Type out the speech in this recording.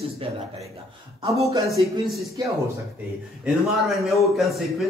पैदा करेगा। अब वो कंसिक्वेंसेस क्या हो सकते हैं एनवायरनमेंट में? वो कंसिक्वेंस।